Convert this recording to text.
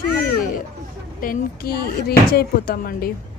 10కి రీచ్ అయిపోతామండి.